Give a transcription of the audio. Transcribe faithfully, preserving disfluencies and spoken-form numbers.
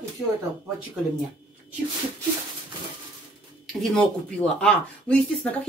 И все это почикали мне. Чик-чик-чик. Вино купила. А, ну, естественно, как